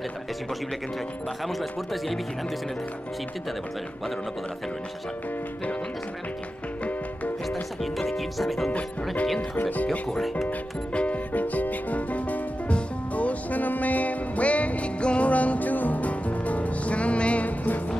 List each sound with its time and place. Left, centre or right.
1.4 s speech: centre
7.8 s speech: centre
9.6 s speech: left
9.8 s speech: centre
10.9 s music: left
11.3 s music: left